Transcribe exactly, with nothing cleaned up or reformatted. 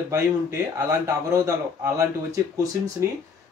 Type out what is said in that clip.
భయం ఉంటే అలాంటి అవరోధాలు, అలాంటి వచ్చే క్వశ్చన్స్ని.